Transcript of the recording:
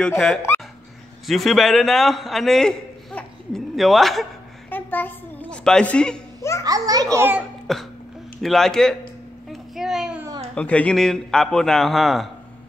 Okay. Do you feel better now, Annie? You what? Spicy. Spicy? Yeah, I like it. You like it? I'm doing more. Okay, you need apple now, huh?